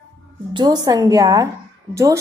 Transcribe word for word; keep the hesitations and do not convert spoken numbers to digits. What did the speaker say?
जो संज्ञा जो।